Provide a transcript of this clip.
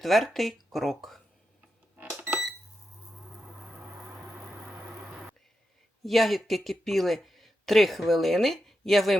Четвертий крок. Ягідки кипіли 3 хвилини. Я